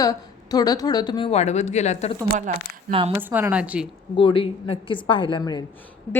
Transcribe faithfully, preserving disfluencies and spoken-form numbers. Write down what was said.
थोडं थोडं तुम्ही वाढवत गेला तर तुम्हाला नामस्मरणाची गोडी नक्कीच पाहायला मिळेल.